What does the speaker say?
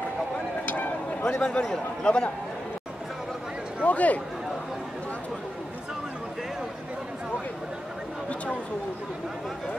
Bani bani bani jala. Labana. Okay. ብቻውን ሰው።